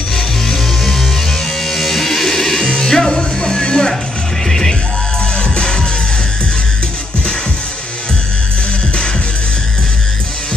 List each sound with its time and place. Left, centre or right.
0.5 s music: centre
5.4 s music: left